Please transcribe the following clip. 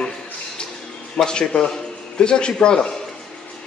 Much cheaper. These are actually brighter.